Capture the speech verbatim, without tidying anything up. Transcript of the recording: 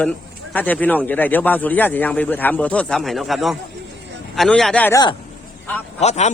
ถ้าเทพี่น้องจะได้เดี๋ยวบ่าวสุริยะจะยังไปเบอร์ถามเบอร์โทรศัพท์ให้เนาะครับเนาะ อนุญาตได้เด้อ ขอถาม